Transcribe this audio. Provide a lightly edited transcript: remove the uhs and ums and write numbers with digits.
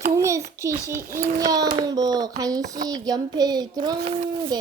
종이 스키시, 인형, 뭐 간식, 연필 그런 게.